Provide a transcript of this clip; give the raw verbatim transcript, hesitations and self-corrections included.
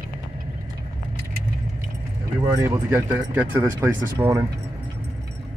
Yeah, we weren't able to get the, get to this place this morning.